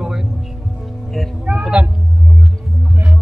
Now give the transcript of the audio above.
Кудам.